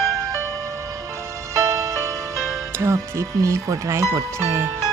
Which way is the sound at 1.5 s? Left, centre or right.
Right.